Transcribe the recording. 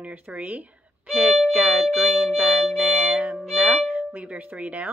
Your 3. Pick a green banana. Leave your 3 down.